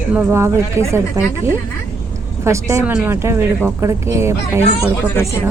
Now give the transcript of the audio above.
మా బాబు ఎక్కేసాడు పైకి. First time అనమాట వీడికి ఒక్కడికి పైన పడుకోబెట్టడం.